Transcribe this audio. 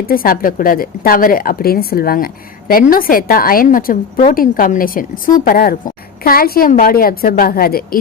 சாப்பிடக்கூடாது, தவறு அப்படின்னு சொல்லுவாங்க. ரெண்டும் சேர்த்தா அயன் மற்றும் புரோட்டீன் காம்பினேஷன் சூப்பராக இருக்கும். கால்சியம் பாடி அப்சர்வ் ஆகாது.